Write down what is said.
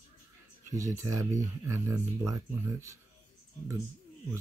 She's a tabby, and then the black one was.